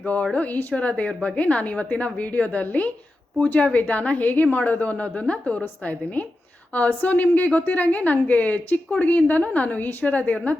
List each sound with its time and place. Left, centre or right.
0.0 s a woman's voice: left